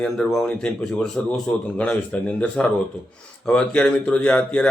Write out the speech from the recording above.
અંદર વાવણી થઈને પછી વરસાદ ઓછો હતો અને ઘણા વિસ્તારની અંદર સારો હતો. હવે અત્યારે મિત્રો જે અત્યારે